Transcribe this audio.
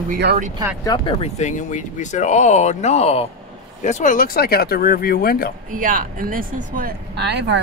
We already packed up everything and we said, oh no, that's what it looks like out the rear view window. Yeah, and this is what Ævar